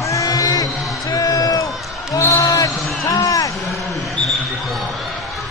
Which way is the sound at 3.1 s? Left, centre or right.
Left.